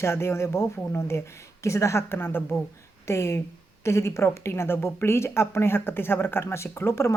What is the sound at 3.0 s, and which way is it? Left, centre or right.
Speech, left.